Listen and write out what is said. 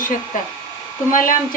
शकता. तुम्हाला आमच्या.